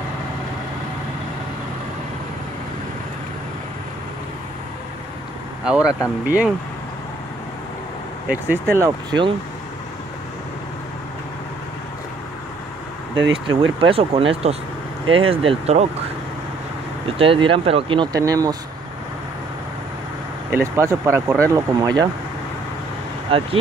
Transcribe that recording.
Ahora también existe la opción de distribuir peso con estos ejes del truck. Y ustedes dirán, pero aquí no tenemos el espacio para correrlo como allá. Aquí.